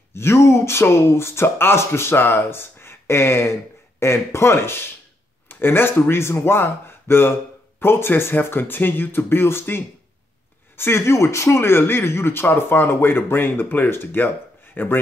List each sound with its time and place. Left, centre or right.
0.1 s speech: left